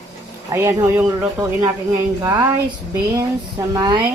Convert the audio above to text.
Ayan ho yung lulutuin natin ngayon, guys. Beans sa may